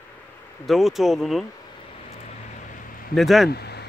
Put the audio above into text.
Davutoğlu'nun neden